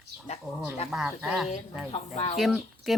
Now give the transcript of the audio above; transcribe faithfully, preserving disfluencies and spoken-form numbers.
โอ้ลำบากนะ ทองเบา เกมเกม.